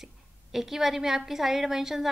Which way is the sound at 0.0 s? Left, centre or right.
Centre.